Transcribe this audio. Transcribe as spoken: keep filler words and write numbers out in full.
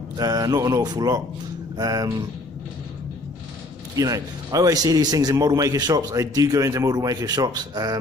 Uh, not an awful lot. Um, you know, I always see these things in model maker shops. I do go into model maker shops. Um,